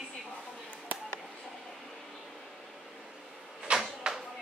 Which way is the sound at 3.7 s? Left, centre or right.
Right.